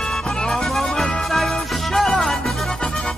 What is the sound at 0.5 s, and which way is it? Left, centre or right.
Music, centre.